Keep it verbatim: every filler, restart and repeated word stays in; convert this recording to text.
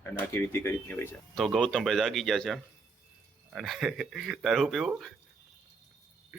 અને આખી વિધિ કઈ રીતની હોય છે. તો ગૌતમભાઈ જાગી ગયા છે અને તારે હું પીવું?